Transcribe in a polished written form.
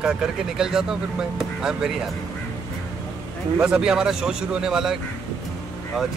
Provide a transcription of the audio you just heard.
करके निकल जाता हूँ, फिर मैं I am very happy. बस अभी हमारा शो शुरू होने वाला है।